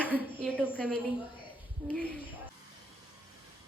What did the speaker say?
YouTube family.